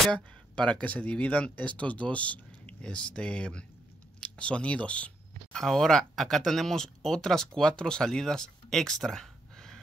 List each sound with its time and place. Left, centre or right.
0.1 s speech: centre
4.2 s a sound: centre
5.6 s speech: centre